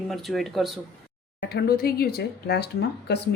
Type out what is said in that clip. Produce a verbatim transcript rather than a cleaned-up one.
મરચું એડ કરશું. ઠંડુ થઈ ગયું છે. લાસ્ટમાં કશ્મીર.